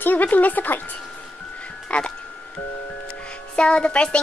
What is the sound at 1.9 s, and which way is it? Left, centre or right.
Speech, left.